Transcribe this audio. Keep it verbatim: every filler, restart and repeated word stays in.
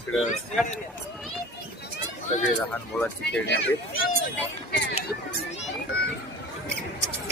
इकडं सगळे लहान मुलांची खेळणी आहेत.